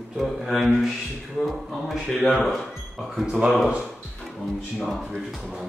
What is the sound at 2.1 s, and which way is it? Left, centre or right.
Speech, centre.